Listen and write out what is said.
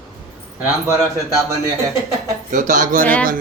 રામ ભરોસે તા બને હે તો આગળ.